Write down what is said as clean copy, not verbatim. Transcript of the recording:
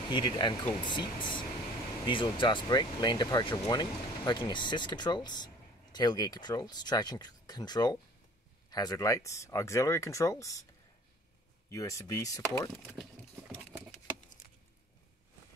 Heated and cooled seats, diesel exhaust brake, lane departure warning, parking assist controls, tailgate controls, traction control, hazard lights, auxiliary controls, USB support.